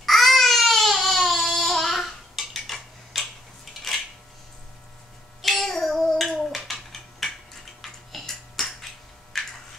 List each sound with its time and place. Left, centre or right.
0.0 s baby cry: centre
5.4 s child singing: centre
7.8 s tick-tock: centre
9.3 s a sound: centre